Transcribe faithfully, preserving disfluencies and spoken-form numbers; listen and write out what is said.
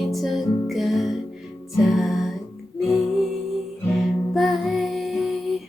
จะเกิดจากนี้ ไป